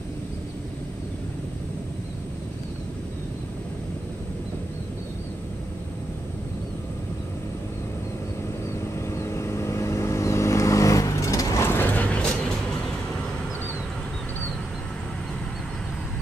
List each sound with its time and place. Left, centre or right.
8.9 s vehicle: left; by 13.3 s centre